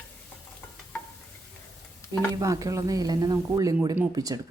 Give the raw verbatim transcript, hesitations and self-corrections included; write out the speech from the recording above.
ഇനി ബാക്കിയുള്ള നെയ്യിൽ തന്നെ നമുക്ക് ഉള്ളിയും കൂടി മൂപ്പിച്ചെടുക്കാം.